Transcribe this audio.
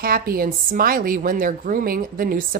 Happy and smiley when they're grooming the new